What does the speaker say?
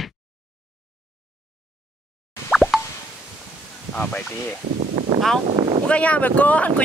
ເອົາໄປຕິ. ເອົ້າ ມຶງກໍຍ່າງໄປກ່ອນ ກູ